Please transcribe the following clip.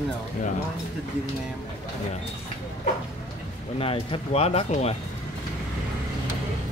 Dạ. Sinh viên nam. Dạ. Bữa nay khách quá đắt luôn rồi.